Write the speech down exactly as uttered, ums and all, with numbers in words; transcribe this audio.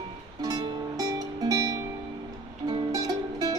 (no speech)